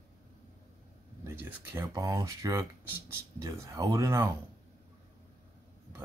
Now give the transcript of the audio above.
They just kept on just holding on. But